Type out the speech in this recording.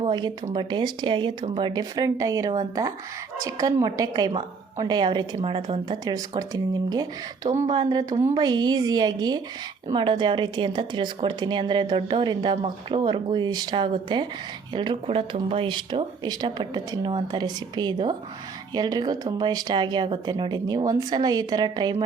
ಆಗಿ, ತುಂಬ ಟೇಸ್ಟಿಯಾಗಿ, ತುಂಬ ಡಿಫ್ರೆಂಟಾಗಿರುವಂಥ ಚಿಕನ್ ಮೊಟ್ಟೆ ಕೈಮಾ ಉಂಡೆ ಯಾವ ರೀತಿ ಮಾಡೋದು ಅಂತ ತಿಳಿಸ್ಕೊಡ್ತೀನಿ ನಿಮಗೆ. ತುಂಬ ಅಂದರೆ ತುಂಬ ಈಸಿಯಾಗಿ ಮಾಡೋದು ಯಾವ ರೀತಿ ಅಂತ ತಿಳಿಸ್ಕೊಡ್ತೀನಿ. ಅಂದರೆ ದೊಡ್ಡವರಿಂದ ಮಕ್ಕಳುವರೆಗೂ ಇಷ್ಟ ಆಗುತ್ತೆ. ಎಲ್ಲರೂ ಕೂಡ ತುಂಬ ಇಷ್ಟಪಟ್ಟು ತಿನ್ನುವಂಥ ರೆಸಿಪಿ ಇದು. ಎಲ್ರಿಗೂ ತುಂಬ ಇಷ್ಟ ಆಗೇ ಆಗುತ್ತೆ ನೋಡಿ. ನೀವು ಒಂದು ಸಲ ಈ ಥರ ಟ್ರೈ.